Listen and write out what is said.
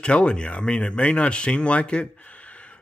Telling you, I mean, it may not seem like it,